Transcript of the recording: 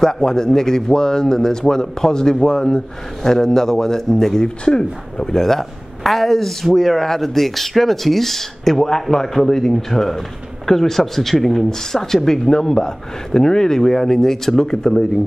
That one at negative 1, and there's one at positive 1, and another one at negative 2. But we know that. As we are out at the extremities, it will act like the leading term. Because we're substituting in such a big number, then really we only need to look at the leading